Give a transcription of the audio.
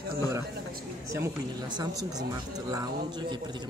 Allora, siamo qui nella Samsung Smart Lounge, che è praticamente